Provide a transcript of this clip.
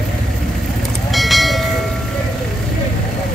(no speech)